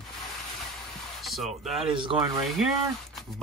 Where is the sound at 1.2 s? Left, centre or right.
Centre.